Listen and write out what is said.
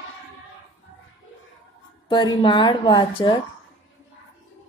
परिमाणवाचक।